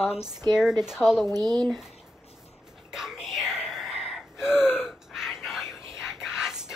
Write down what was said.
I'm scared. It's Halloween. Come here. I know you need a costume.